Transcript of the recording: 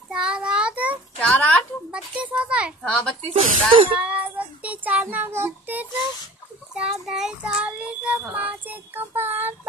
4 8 4 8 32 होता है। हाँ, 32 होता है। 4 32, 4 9 32, 4 2.5 40, 5 1 5।